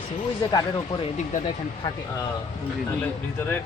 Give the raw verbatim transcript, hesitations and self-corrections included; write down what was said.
ওই যে কাঠের ওপরে এদিকটা দেখেন ফাঁকে। তাহলে ভিতরে।